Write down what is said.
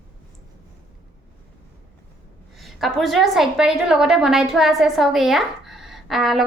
কাপোৰযোৰৰ ছাইড পাৰিটো লগতে বনাই থোৱা আছে, চাওক এয়া।